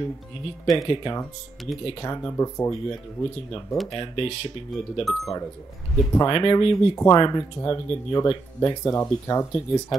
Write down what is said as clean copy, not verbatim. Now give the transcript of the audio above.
Unique bank accounts, unique account number for you and the routing number, and they shipping you the debit card as well. The primary requirement to having a neobanks that I'll be counting is